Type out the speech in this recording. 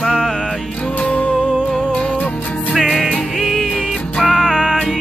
杯の精一杯。